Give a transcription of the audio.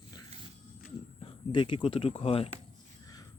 দেখি কতটুকু হয়।